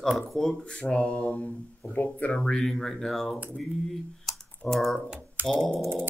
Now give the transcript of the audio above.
A quote from a book that I'm reading right now. We are all